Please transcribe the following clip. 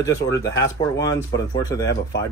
I just ordered the Hasport ones, but unfortunately they have a 5